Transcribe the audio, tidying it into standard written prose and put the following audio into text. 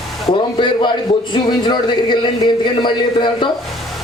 కులం పేరు వాడి బొచ్చు చూపించిన వాడి దగ్గరికి వెళ్ళండి, ఎందుకంటే మళ్ళీ ఇతను వెళ్ళటం?